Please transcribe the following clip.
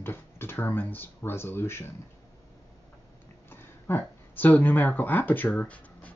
determines resolution. All right, so numerical aperture.